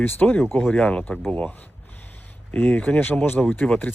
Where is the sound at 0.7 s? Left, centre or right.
Left.